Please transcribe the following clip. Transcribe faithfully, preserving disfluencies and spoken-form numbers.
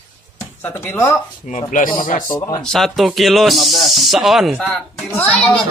Satu kilo lima belas. Satu kilo seon. Satu kilo seon.